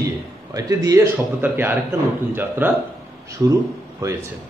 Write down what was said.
এটি দিয়ে সভ্যতার কি আরেকটা নতুন যাত্রা শুরু হয়েছে।